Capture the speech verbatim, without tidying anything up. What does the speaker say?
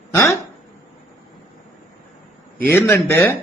ఆ? ఏందంటే?